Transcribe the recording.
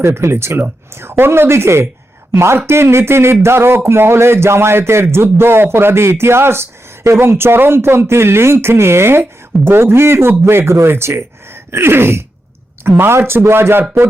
ফেলেছিল। অন্যদিকে মার্কিন নীতি নির্ধারক মহলে জামায়াতের যুদ্ধ অপরাধী ইতিহাস এবং চরমপন্থী লিঙ্ক নিয়ে গভীর উদ্বেগ রয়েছে। মার্চ 2025।